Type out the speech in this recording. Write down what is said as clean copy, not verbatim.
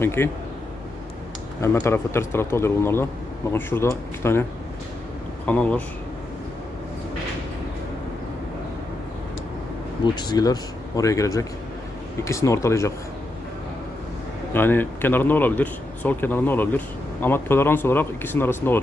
Ki emme tarafı ters tarafta oluyor bunlarda. Bakın şurada iki tane kanal var. Bu çizgiler oraya gelecek. İkisini ortalayacak. Yani kenarında olabilir, sol kenarında olabilir. Ama tolerans olarak ikisinin arasında olacak.